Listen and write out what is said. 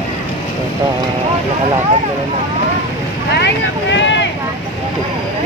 At nakalakad na naman.